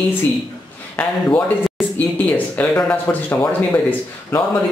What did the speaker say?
And what is this ETS, electron transport system? What is mean by this? Normally